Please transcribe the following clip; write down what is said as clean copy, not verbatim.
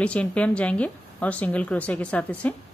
Chain पे हम जाएंगे और सिंगल क्रोशिया के साथ इसे।